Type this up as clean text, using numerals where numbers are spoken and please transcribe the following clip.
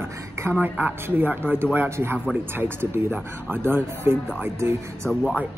Can I actually act though? Do I actually have what it takes to do that? I don't think that I do. So what I